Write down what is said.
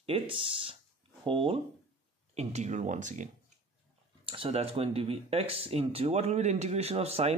its whole integral once again. So that's going to be x into, what will be the integration of sine?